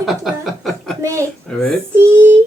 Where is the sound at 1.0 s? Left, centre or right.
Right.